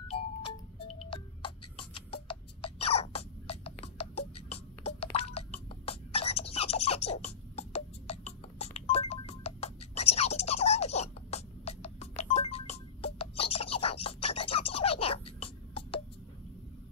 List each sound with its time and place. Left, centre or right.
0.8 s music: centre